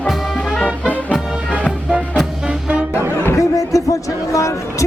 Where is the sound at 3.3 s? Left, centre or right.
Left.